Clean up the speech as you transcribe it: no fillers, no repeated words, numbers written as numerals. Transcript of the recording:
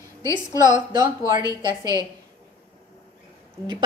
This cloth, don't worry kasi.